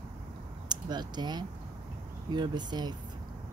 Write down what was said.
But then you'll be safe.